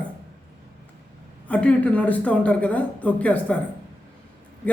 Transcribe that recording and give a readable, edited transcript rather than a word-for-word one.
అటు ఇటు నడుస్తూ ఉంటారు కదా, తొక్కేస్తారు.